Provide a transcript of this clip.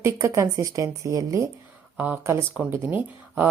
ತಿಕ್ಕ ಕನ್ಸಿಸ್ಟೆನ್ಸಿಯಲ್ಲಿ ಕಲಿಸ್ಕೊಂಡಿದ್ದೀನಿ.